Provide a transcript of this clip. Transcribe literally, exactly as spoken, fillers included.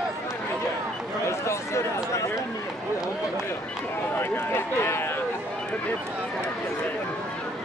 Right here.